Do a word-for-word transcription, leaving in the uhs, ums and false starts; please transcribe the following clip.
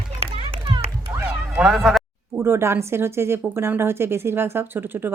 ওনাদের সাথে। পুরো ডান্সের হচ্ছে যে প্রোগ্রামটা হচ্ছে, বেশিরভাগ সব ছোটো ছোটো।